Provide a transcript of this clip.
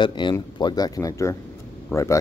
And plug that connector right back.